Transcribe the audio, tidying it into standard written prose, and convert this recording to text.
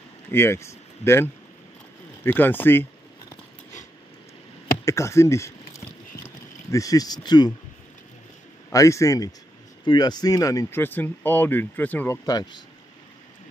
Yes. Then you can see the schist too. Are you seeing it? So you are seeing an interesting, all the interesting rock types.